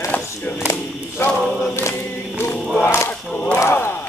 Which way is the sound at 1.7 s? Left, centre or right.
Left.